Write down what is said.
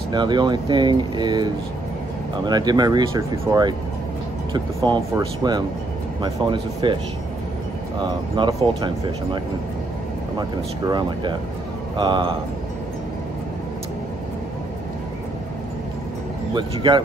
Now the only thing is, and I did my research before I took the phone for a swim. My phone is a fish, not a full-time fish. I'm not gonna screw around like that. What you got?